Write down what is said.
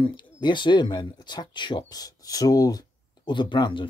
The SA men attacked shops, sold other brands and